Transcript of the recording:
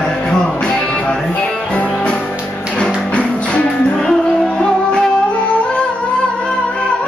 Back home, everybody. Don't you know?